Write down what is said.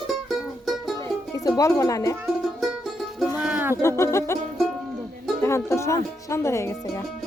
কিছু বলবো না নে। এখন তো সন্ধ্যা হয়ে গেছে গা।